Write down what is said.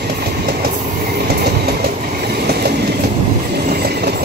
(no speech)